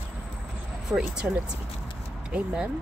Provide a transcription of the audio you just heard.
for eternity. Amen.